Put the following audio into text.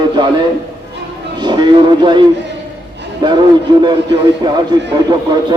জানে, সেই অনুযায়ী 13ই জুনের যে ঐতিহাসিক বৈঠক করেছে।